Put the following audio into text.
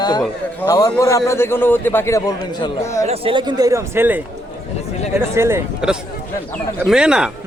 খাওয়ার পরে আপনাদের অনুভূতি বাকিরা বলবেন ইনশাল্লাহ। এটা ছেলে কিন্তু এইরকম ছেলে, এটা ছেলে, এটা মেয়ে না?